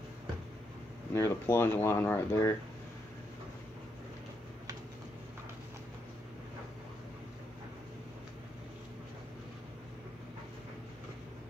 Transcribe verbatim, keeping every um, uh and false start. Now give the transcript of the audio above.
Near the plunge line right there.